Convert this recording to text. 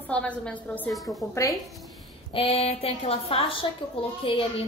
Vou falar mais ou menos pra vocês o que eu comprei. Tem aquela faixa que eu coloquei ali.